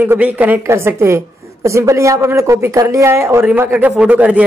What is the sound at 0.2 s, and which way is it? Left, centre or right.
Speech, right.